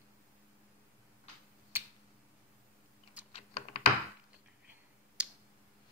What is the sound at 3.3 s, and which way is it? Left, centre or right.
Computer keyboard, left.